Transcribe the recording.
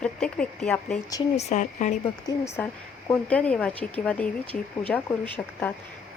प्रत्येक व्यक्ती आपल्या इच्छेनुसार आणि भक्तीनुसार कोणत्या देवाची किंवा देवीची पूजा करू शकतात.